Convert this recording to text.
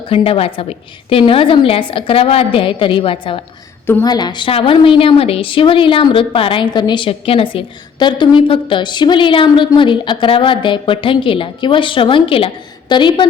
अखंड वाचावे. ते न जमल्यास 11वा अध्याय तरी वाचावा. तुम्हाला श्रावण महिन्यामध्ये शिवलीलामृत पारायण करणे शक्य नसेल तर तुम्ही फक्त शिवलीलामृतमधील 11वा अध्याय पठण केला किंवा श्रवण केला तरी पण.